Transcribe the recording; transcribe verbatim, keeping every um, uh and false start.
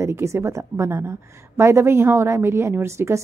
तरीके से बता बनाना। By the way यहाँ हो रहा है मेरी एनिवर्सरी का।